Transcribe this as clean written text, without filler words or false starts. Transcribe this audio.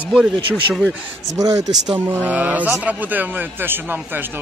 Зборів. Я чув, що ви збираєтесь там. Завтра буде, ми те, що нам теж.